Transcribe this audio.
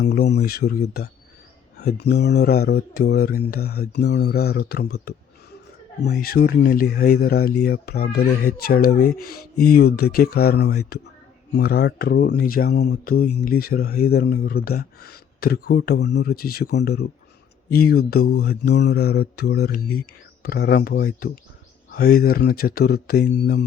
Anglo Mysuru ಯುದ್ಧ 1767ರಿಂದ 1769. ಮೈಸೂರಿನಲ್ಲಿ ಹೈದರಾಲಿಯ ಪ್ರಾಬಲ್ಯ ಹೆಚ್ಚಳವೇ ಈ ಯುದ್ಧಕ್ಕೆ ಕಾರಣವಾಯಿತು. ಮರಾಠರು, ನಿಜಾಮ ಮತ್ತು ಇಂಗ್ಲಿಷರು ಹೈದರನ ವಿರುದ್ಧ ತ್ರಿಕೂಟವನ್ನು ರಚಿಸಿಕೊಂಡರು. ಈ ಯುದ್ಧವು 1767ರಲ್ಲಿ ಪ್ರಾರಂಭವಾಯಿತು. ಹೈದರನ ಚತುರತೆಯಿಂದ.